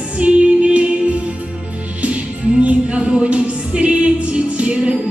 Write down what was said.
Красивей никого не встретите.